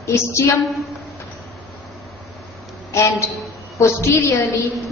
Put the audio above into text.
Ischium and posteriorly.